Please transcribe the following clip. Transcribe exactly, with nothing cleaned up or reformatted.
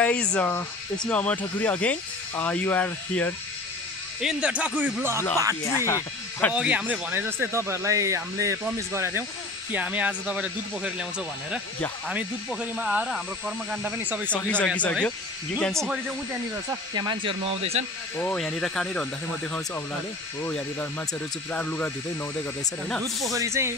Guys, uh, it's me, Amar Thakuri again. Uh, you are here in the Thakuri Vlog Vlog, part three. अघि हामीले भने जस्तै तपाईँहरूलाई हामीले प्रमिस गरेका थियौँ कि हामी आज तपाईँलाई दुध पोखरी ल्याउँछौँ भनेर। Yeah. हामी दुध पोखरीमा आएर हाम्रो कर्मकाण्ड पनि सबै सकिसकिसक्यो। You can see. दुध पोखरी चाहिँ ऊ त्यहाँनिर छ, त्यहाँ मान्छेहरू नुहाउँदैछन्। हो, यहाँनिर कहाँनिर भन्दाखेरि म देखाउँछु औँलाले। हो, यहाँनिर मान्छेहरू चाहिँ पुरा लुगा धुँदै नुहाउँदै गर्दैछन्, होइन? दुध पोखरी चाहिँ।